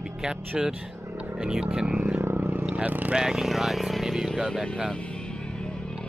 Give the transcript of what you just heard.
Be captured, and you can have bragging rights whenever you go back home.